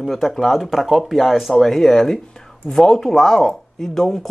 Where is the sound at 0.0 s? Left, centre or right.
Centre.